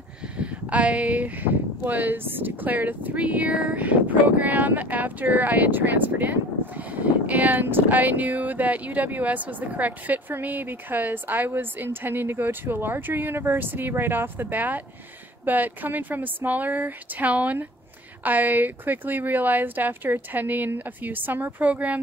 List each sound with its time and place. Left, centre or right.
0.4 s speech: centre